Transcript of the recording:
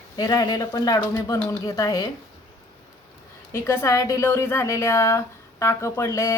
हे राहिलेलं पण लाडू मी बनवून घेत आहे. हे कसं आहे, डिलिव्हरी झालेल्या टाकं पडले.